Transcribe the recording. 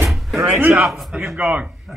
Great job. Keep going.